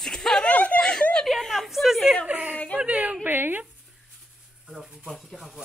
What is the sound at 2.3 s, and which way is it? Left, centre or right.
A woman's voice, right.